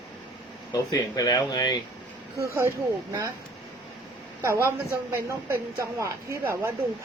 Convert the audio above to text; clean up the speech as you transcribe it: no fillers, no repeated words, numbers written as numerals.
เราเสี่ยงไปแล้วไง คือเคยถูกนะ แต่ว่ามันจำเป็นต้องเป็นจังหวะที่แบบว่าดู